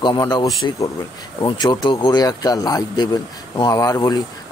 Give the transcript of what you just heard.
Comment অবশ্যই করবেন এবং ছোট করে একটা লাইক দেবেন। এবং আবার বলি,